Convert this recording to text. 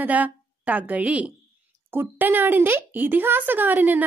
Thakazhi. കുട്ടനാടിന്റെ ഇതിഹാസകാരൻ.